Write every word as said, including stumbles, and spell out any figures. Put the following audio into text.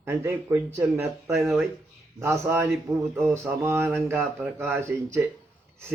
అంటే కొంచెం మెత్తనవై దాసాని పువ్వుతో సమానంగా ప్రకాశించే.